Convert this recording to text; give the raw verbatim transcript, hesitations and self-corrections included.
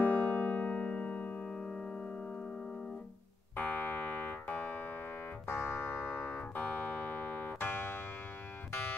(no speech)